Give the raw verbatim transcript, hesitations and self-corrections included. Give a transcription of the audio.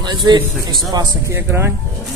Nós vê, o espaço aqui é grande.